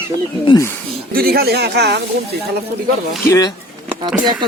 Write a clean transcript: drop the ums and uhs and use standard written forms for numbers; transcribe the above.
দুটি খালি, হ্যাঁ খা, আমি গুনছি, খালা চুরি করবা। কি রে? তুই একটা।